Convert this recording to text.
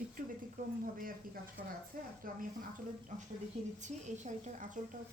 একটু ব্যতিক্রমভাবে আর কি কাজ করা আছে। তো আমি এখন আঁচলের অংশটা দেখিয়ে দিচ্ছি। এই শাড়িটার আঁচলটাও।